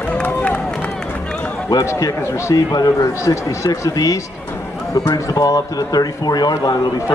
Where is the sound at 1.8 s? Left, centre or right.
Left.